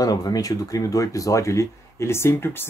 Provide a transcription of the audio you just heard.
Obviamente do crime do episódio ali, ele sempre precisa.